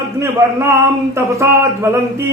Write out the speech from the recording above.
అగ్నివర్ణాం తపసా జ్వలంతి.